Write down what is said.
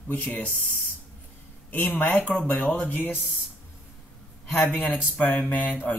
Which is a microbiologist having an experiment or